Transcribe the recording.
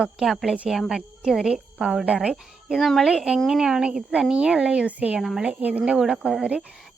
ഒക്കെ അപ്ലൈ ചെയ്യാൻ പറ്റിയ ഒരു പൗഡർ. ഇത് നമ്മൾ എങ്ങനെയാണ്, ഇത് തനിയെ അല്ല യൂസ് ചെയ്യുക, നമ്മൾ ഇതിന്റെ കൂടെ ഒരു